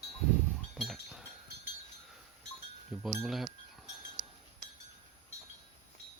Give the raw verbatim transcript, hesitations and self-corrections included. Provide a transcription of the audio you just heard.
บนละ อยู่บนหมดแล้วครับ